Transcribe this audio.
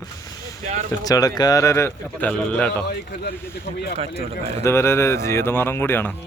കച്ചവടക്കാരൊരു തല്ലാട്ടോ. ഇതുവരെ ഒരു ജീവിതമാർഗം കൂടിയാണ്.